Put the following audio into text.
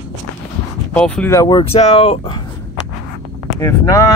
Hopefully that works out. If not,